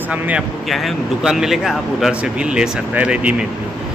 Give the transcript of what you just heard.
सामने आपको क्या है दुकान मिलेगा, आप उधर से भी ले सकते हैं रेडीमेड भी।